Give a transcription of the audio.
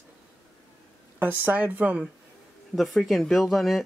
Aside from the freaking build on it,